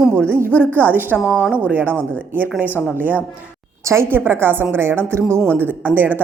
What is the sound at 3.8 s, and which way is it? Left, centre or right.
Speech, right.